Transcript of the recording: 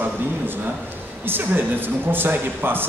Quadrinhos, né? E você vê, né? Você não consegue passar.